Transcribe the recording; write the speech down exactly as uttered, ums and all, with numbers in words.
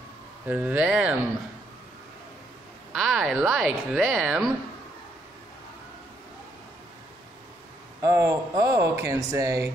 Them. I like them. O O can say.